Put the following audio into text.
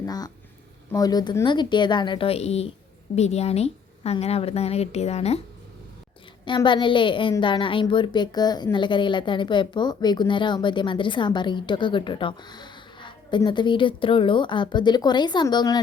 മൗലൂദിൽ നിന്ന് കിട്ടിയതാണ് കേട്ടോ ഈ ബിരിയാണി. അങ്ങനെ അവിടെ നിന്ന് അങ്ങനെ കിട്ടിയതാണ്. ഞാൻ പറഞ്ഞില്ലേ എന്താണ് 50 റുപ്യക്ക് ഇന്നലെ കരിയിലത്താണ് പോയപ്പോൾ വൈകുന്നേരം ആകുമ്പോൾ ഇതേമാതിരി സാമ്പാർ കിറ്റൊക്കെ കിട്ടും കേട്ടോ. അപ്പോൾ ഇന്നത്തെ വീഡിയോ ഇത്രേ ഉള്ളൂ. അപ്പോൾ ഇതിൽ കുറേ സംഭവങ്ങളുണ്ട്.